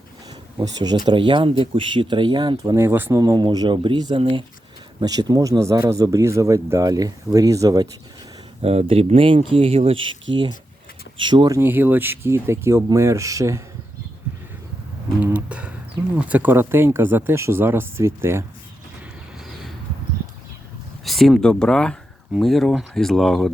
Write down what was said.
Ось уже троянди, кущі троянд, вони в основному вже обрізані. Значить, можна зараз обрізувати далі, вирізувати дрібненькі гілочки, чорні гілочки, такі обмерші. От. Ну, це коротенько за те, що зараз цвіте. Всім добра, миру і злагоди.